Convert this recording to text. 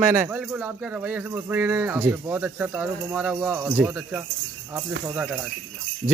बिल्कुल आपके रवैये से मुतमईन है, आपसे बहुत अच्छा तारुफ हमारा हुआ और बहुत अच्छा आपने सौदा करा के दिया।